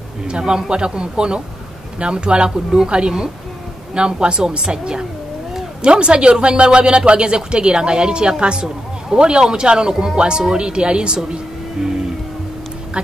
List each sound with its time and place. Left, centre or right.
0.3 s speech: right